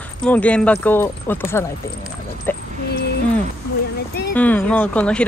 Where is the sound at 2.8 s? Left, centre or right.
Left.